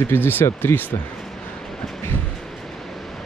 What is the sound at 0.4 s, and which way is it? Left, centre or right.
Speech, left.